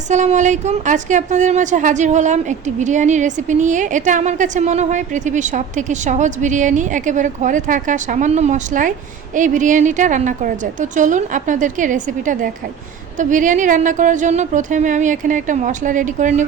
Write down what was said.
আসসালামু আলাইকুম। আজকে আপনাদের মাঝে হাজির হলাম একটি বিরিয়ানি রেসিপি নিয়ে। এটা আমার কাছে মনে হয় পৃথিবীর সব থেকে সহজ বিরিয়ানি। একেবারে ঘরে থাকা সামান্য মশলায় এই বিরিয়ানিটা রান্না করা যায়। তো চলুন আপনাদেরকে রেসিপিটা দেখাই। তো বিরিয়ানি রান্না করার জন্য প্রথমে আমি এখানে একটা মশলা রেডি করে নেব।